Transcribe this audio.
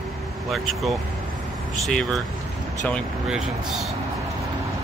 Electrical, receiver, towing provisions.